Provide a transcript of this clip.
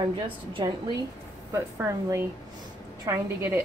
I'm just gently but firmly trying to get it